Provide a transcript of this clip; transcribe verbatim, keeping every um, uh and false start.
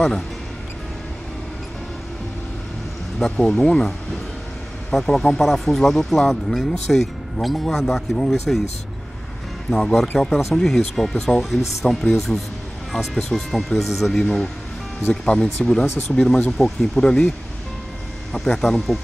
Da coluna para colocar um parafuso lá do outro lado, né? Não sei. Vamos aguardar aqui, vamos ver se é isso. Não, agora que é a operação de risco. Ó, o pessoal, eles estão presos, as pessoas estão presas ali no, nos equipamentos de segurança, subiram mais um pouquinho por ali, apertaram um pouco.